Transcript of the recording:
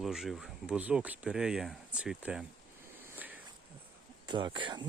Положив бузок, спірея цвіте. Так.